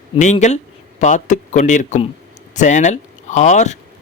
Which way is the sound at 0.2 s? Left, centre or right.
Left.